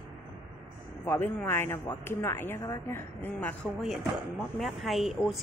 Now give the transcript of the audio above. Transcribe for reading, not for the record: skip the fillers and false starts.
Vỏ bên ngoài là vỏ kim loại nhá các bác nhá, nhưng mà không có hiện tượng móp mép hay oxy.